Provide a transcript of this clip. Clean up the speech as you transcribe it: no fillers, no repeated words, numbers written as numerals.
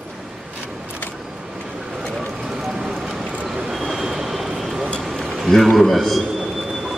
Je vous remercie.